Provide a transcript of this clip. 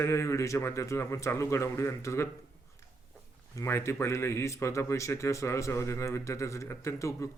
या व्हिडिओच्या माध्यमातून आपण चालू घडामोडी अंतर्गत माहिती पाहिलेली आहे. ही स्पर्धा परीक्षा किंवा सरळ सेवा देणाऱ्या विद्यार्थ्यांसाठी अत्यंत उपयुक्त.